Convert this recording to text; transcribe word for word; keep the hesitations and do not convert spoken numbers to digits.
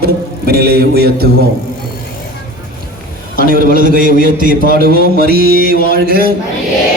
மேலே உயர்த்துவோம். அனைவரும் வலது கையை உயர்த்தி பாடுவோம். மரியே வாழ்க.